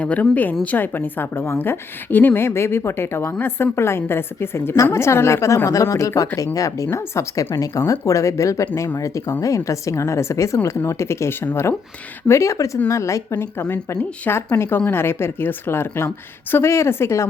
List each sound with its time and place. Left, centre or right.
0.0 s a woman's voice: left
6.9 s a woman's voice: left
12.3 s a woman's voice: left
13.3 s a woman's voice: left